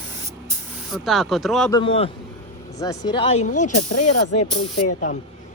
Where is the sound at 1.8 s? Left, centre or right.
Centre.